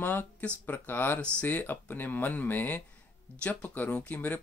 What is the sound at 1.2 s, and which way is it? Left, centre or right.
Speech, centre.